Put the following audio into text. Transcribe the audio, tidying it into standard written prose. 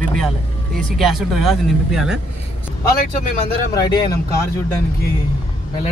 నింపియాలి, AC gas ఉంటుంది కదా, అది నింపియాలి. ఆల్రైట్, సో మేమందరం రెడీ అయినాం కార్ చూడడానికి.